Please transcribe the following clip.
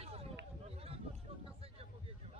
Środka sędzia powiedział.